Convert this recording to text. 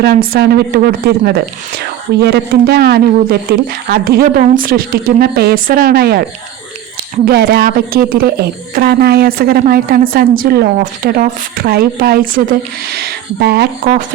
റൺസാണ് വിട്ടുകൊടുത്തിരുന്നത്. ഉയരത്തിന്റെ ആനുകൂല്യത്തിൽ അധിക ബൗൺസ് സൃഷ്ടിക്കുന്ന പേസറാണ് അയാൾ. ഗരാവയ്ക്കെതിരെ എത്ര അനായാസകരമായിട്ടാണ് Sanju lofted of drive പായിച്ചത്. Back off.